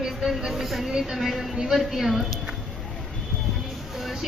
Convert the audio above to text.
Miss Dhangar miss आणि नीता मॅडमनी वरती यावं. आणि.